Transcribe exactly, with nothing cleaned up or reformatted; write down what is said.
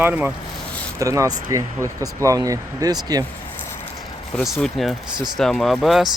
Гальма, тринадцять легкосплавні диски, присутня система А Б С.